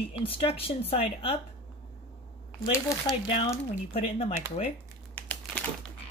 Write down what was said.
The instruction side up, label side down when you put it in the microwave.